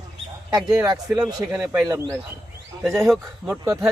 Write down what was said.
এক জায়গায় রাখছিলাম, সেখানে পাইলাম না আর কি। তো যাই হোক, মোট কথা।